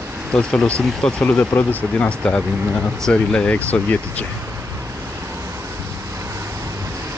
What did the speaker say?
Sunt tot felul de produse din astea, din țările ex-sovietice.